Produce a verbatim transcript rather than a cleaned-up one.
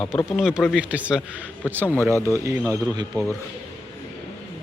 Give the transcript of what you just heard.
Пропоную пробігтися по цьому ряду і на другий поверх.